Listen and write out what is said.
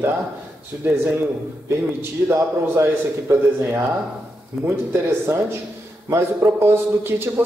Tá? Se o desenho permitir, dá para usar esse aqui para desenhar, muito interessante. Mas o propósito do kit é